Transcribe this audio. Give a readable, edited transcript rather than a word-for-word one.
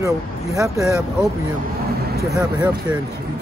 You have to have opium to have a healthcare industry.